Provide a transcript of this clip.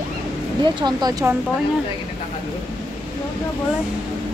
Dia contoh-contohnya. Ya udah boleh.